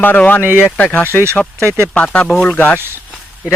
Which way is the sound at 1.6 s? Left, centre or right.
Right.